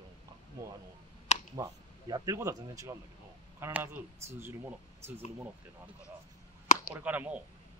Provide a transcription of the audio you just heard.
もうまあ、やってることは全然違うんだけど、必ず通ずるものっていうのがあるから、これからも。